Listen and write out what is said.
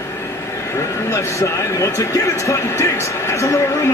Left side, and once again it's caught, and Diggs has a little room.